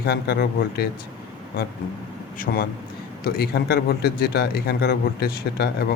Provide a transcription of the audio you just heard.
এখানকারও voltage সমান। তো এখানকার ভোল্টেজ যেটা, এখানকারও ভোল্টেজ সেটা এবং।